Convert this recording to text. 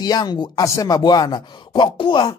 Yangu, asema Bwana, kwa kuwa.